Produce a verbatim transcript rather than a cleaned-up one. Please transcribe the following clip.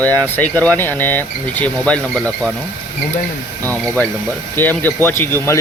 હવે આ સહી કરવાની અને નીચે મોબાઈલ નંબર લખવાનો. Mobile number. હા, મોબાઈલ નંબર કે એમ કે પહોંચી ગયું, મળી.